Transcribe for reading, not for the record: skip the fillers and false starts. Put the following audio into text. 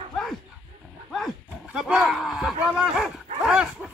Sapa, sapa, last, last.